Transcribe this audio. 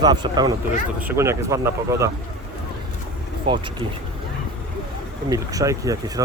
Zawsze pełno turystów, szczególnie jak jest ładna pogoda. Foczki, milkshake'i jakieś.